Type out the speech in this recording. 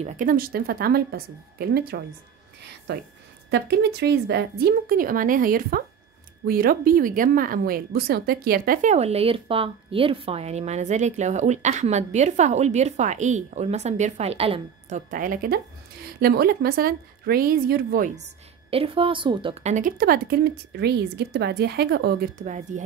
يبقى كده مش هتنفع تعمل passive كلمة rise. طيب، طب كلمة raise بقى دي ممكن يبقى معناها يرفع ويربي ويجمع أموال. بص، أنا قلت لك يرتفع ولا يرفع؟ يرفع. يعني معنى ذلك لو هقول أحمد بيرفع، هقول بيرفع إيه؟ هقول مثلا بيرفع القلم. طب تعالى كده لما أقول لك مثلا raise your voice، ارفع صوتك، أنا جبت بعد كلمة raise جبت بعديها حاجة؟ آه، جبت بعديها.